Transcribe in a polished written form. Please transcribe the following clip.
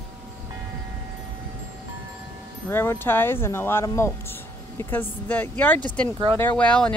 Railroad ties and a lot of mulch because the yard just didn't grow there well, and